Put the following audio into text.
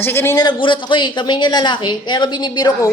Kasi kanina nagulat ako eh, kami niya lalaki, kaya nga binibiro ko.